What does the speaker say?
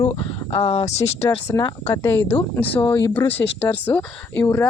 ಸಿಸ್ಟರ್ಸ್ನ ಕತೆ ಇದು. ಸೊ ಇಬ್ಬರು ಸಿಸ್ಟರ್ಸು ಇವರ.